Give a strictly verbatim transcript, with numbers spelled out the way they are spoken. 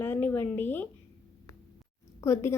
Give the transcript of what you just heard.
చల్లారనివ్వండి. కొద్దిగా.